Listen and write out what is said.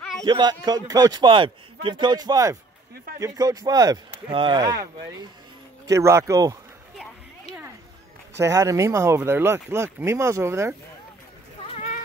Give Coach five. Give Coach five. Give Coach five. All right. Buddy. Okay, Rocco. Yeah. Say hi to Mima over there. Look, look. Mima's over there.